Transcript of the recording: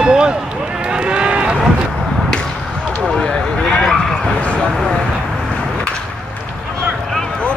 Boy.